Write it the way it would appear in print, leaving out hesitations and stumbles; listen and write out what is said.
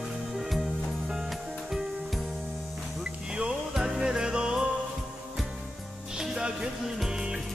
不器用だけれどしらけずに。